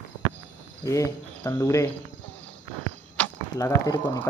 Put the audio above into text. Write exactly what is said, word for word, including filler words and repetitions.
ये तंदूरे लगा तेरे को निकल।